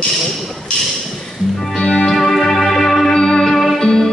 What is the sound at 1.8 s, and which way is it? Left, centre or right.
Music, left.